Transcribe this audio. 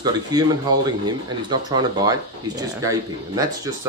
Got a human holding him and he's not trying to bite, he's just gaping. And that's just